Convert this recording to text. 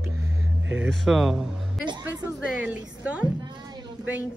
Eso. 3 pesos de listón, 20.